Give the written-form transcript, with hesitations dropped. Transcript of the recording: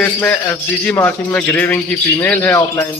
इसमें FBG marking में grey wing की फीमेल है ऑफलाइन।